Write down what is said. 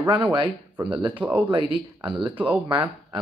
Ran away from the little old lady and the little old man and